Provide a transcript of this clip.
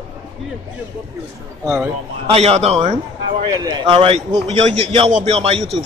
All right. How y'all doing? How are you today? All right. Well, y'all won't be on my YouTube.